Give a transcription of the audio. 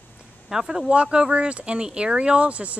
Now for the walkovers and the aerials, this